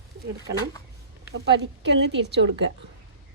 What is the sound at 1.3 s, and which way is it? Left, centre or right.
Speech, right.